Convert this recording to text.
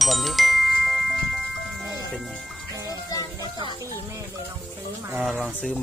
บอลนี้ เป็นไง แม่เห็นใน Shopee แม่เลยลองซื้อมา ลองซื้อ